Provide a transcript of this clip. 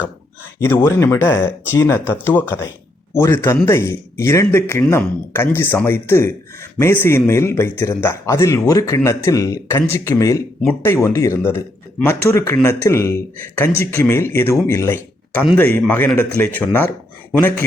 இது ஒரு நிமிட சீன தத்துவ கதை. ஒரு தந்தை 2 கிண்ணம் கஞ்சி சமைத்து மேசையின் மேல் வைத்திருந்தார். அதில் ஒரு கிண்ணத்தில் கஞ்சிக்கு மேல் முட்டை ஒன்று இருந்தது. மற்றொரு கிண்ணத்தில் கஞ்சிக்கு மேல் எதுவும் இல்லை. தந்தை மகனிடத்திலே சொன்னார், உனக்கு